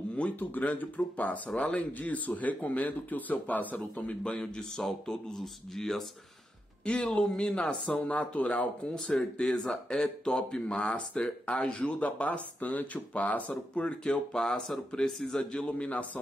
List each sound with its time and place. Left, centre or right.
0.4 s speech: left
4.2 s speech: centre
7.9 s speech: left
15.6 s speech: left